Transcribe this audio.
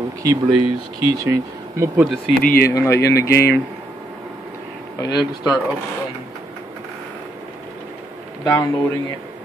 Keyblaze keychain. I'm gonna put the CD in, like in the game. Like I can start up downloading it.